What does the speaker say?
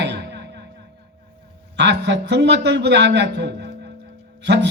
આ સત્સંગમાં તમે બધા આવ્યા છો.